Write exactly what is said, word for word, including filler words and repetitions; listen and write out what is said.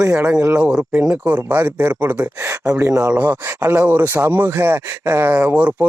இடங்கள்ல ஒரு பெண்ணுக்கு ஒரு பாதிப்பு ஏற்படுது அப்படின்னாலோ, அல்ல ஒரு சமூக ஒரு பொது.